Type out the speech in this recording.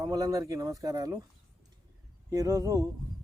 స్వాములందరికీ నమస్కారాలు. ఈరోజు